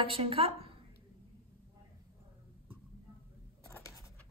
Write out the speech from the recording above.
Suction cup.